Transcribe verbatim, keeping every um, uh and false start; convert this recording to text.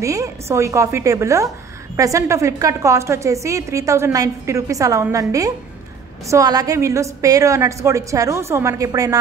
So ఈ coffee table present Flipkart cost వచ్చేసి three thousand nine fifty rupees అలా ఉందండి. సో అలాగే వీళ్ళు స్పేర్ నట్స్ కూడా ఇచ్చారు. సో మనకి ఎప్పుడైనా.